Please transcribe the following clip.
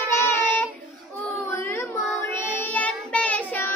Ul muri.